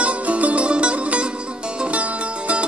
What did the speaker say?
(no speech)